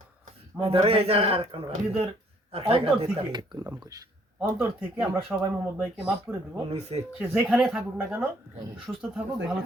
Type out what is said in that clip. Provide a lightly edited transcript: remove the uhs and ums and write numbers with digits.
মোহাম্মদ ভাইকে হৃদয়ের অন্তর থেকে আমরা সবাই মোহাম্মদ ভাইকে মাফ করে দেবো। সে যেখানে থাকুক না কেন সুস্থ থাকুক, ভালো।